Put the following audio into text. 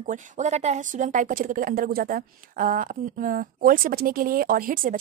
Cold. वो क्या करता है, सुरंग टाइप का छेद करके अंदर घुस जाता है कोल्ड से बचने के लिए और हीट से बचने।